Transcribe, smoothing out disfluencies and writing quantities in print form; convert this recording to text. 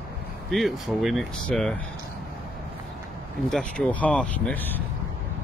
Beautiful in its industrial harshness.